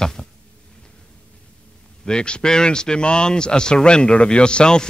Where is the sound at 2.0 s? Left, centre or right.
Centre.